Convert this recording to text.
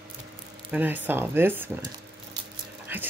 When I saw this one, I